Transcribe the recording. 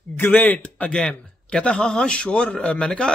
great again. कहता हाँ हाँ श्योर। मैंने कहा।